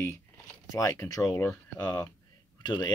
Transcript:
Flight controller to the